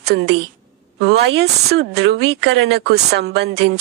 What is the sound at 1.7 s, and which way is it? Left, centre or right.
Speech, right.